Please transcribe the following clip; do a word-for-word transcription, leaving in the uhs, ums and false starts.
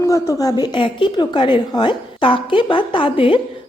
গতভাবে একই প্রকারের হয়, তাকে বা তাদের।